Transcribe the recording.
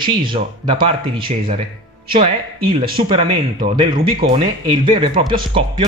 Preciso da parte di Cesare, cioè il superamento del Rubicone e il vero e proprio scoppio.